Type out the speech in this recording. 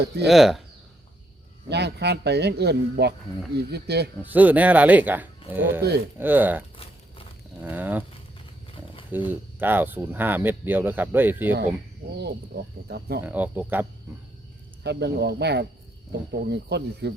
ที่ เออ ย่างผ่านไปยังเอื้อนบอกอีกอยู่เต้ ซื้อแน่ละเลขอ่ะเออ โอ้ติ เออเอาคือ 905 เม็ดเดียวนะครับ ด้วย FC ผม โอ้มันออกตัวกลับเนาะ ออกตัวกลับ ถ้าเป็นออกมาตรงๆนี่คนสิถือ